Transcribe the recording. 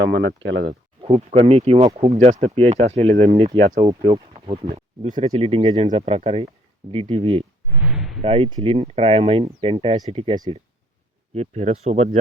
प्रमाणात केला जातो. खूप कमी किंवा खूप जास्त pH असलेल्या जमिनीत याचा उपयोग होत नाही. दुसऱ्या चिलेटिंग एजंटचा प्रकार आहे DTPA, diethylene triamine pentaacetic acid. हे फेरससोबत.